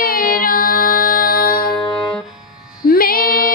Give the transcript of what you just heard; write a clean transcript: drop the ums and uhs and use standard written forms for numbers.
Ram.